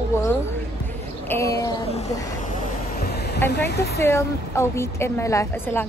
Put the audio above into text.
And I'm trying to film a week in my life as a